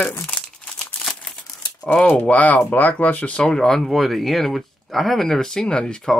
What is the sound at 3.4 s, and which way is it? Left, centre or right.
Speech, centre.